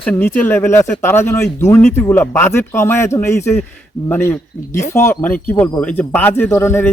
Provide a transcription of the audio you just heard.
নিচের লেভেলে আছে, তারা যেন এই দুর্নীতিগুলো বাজেট কমায় জন্য এই যে মানে মানে কি বলবো, এই যে বাজে ধরনের।